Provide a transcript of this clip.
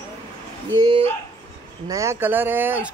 ये नया कलर है।